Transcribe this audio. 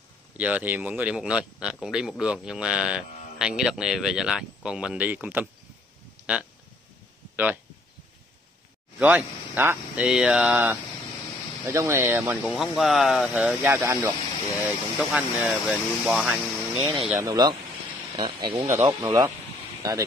Giờ thì mỗi người đi một nơi, đó, cũng đi một đường nhưng mà hai cái đợt này về Gia Lai, còn mình đi Kon Tum. Đó. Rồi. Rồi, đó thì nói chung thì mình cũng không có thể giao cho anh được, thì cũng chúc anh về nuôi bò hai nghé này giờ nuôi lớn. Đó, em cũng là tốt, nuôi lớn. Đó, thì.